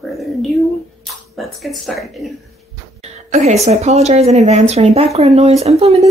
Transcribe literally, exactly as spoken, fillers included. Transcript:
Further ado, let's get started. Okay, so I apologize in advance for any background noise. I'm filming this.